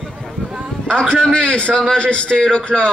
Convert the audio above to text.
Acclamez Sa Majesté le Clown.